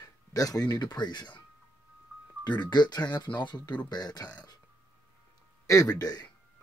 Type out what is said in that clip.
That's where you need to praise him. Through the good times and also through the bad times. Every day.